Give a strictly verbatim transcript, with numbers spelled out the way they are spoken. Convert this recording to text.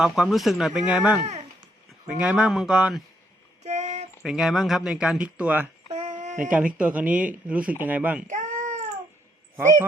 ตอบความรู้สึกหน่อยเป็นไงบ้าง เป็นไงบ้างมังกร เจ็ด เป็นไงบ้างครับในการพลิกตัว แปด ในการพลิกตัวครั้งนี้รู้สึกยังไงบ้าง เก้า พอพอ